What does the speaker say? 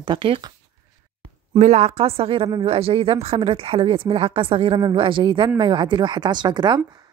الدقيق، ملعقة صغيرة مملوءة جيدا بخميرة الحلويات، ملعقة صغيرة مملوءة جيدا ما يعادل 11 غرام.